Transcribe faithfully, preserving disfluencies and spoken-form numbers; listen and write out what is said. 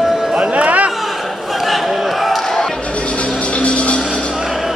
Alle!